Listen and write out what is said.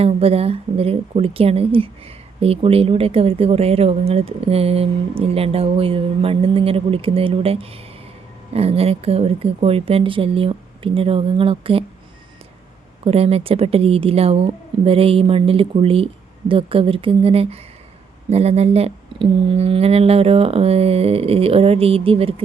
ആകുമ്പോൾ ദാ ഇവർ കുളിക്കുകയാണ്. ഈ കുളിയിലൂടെയൊക്കെ അവർക്ക് കുറേ രോഗങ്ങൾ ഇല്ലാണ്ടാവും. മണ്ണിൽ നിന്ന് ഇങ്ങനെ കുളിക്കുന്നതിലൂടെ അങ്ങനെയൊക്കെ അവർക്ക് കോഴിപ്പേന്റെ ശല്യം പിന്നെ രോഗങ്ങളൊക്കെ കുറേ മെച്ചപ്പെട്ട രീതിയിലാവും. ഇവരെ ഈ മണ്ണിൽ കുളി ഇതൊക്കെ ഇവർക്ക് ഇങ്ങനെ നല്ല നല്ല ഇങ്ങനെയുള്ള ഓരോ ഓരോ രീതി ഇവർക്ക്.